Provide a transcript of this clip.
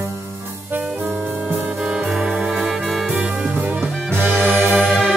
(no speech)